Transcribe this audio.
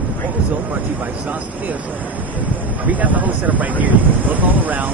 Also brought to you by Sauce Studios. We got the whole setup right here. You can look all around.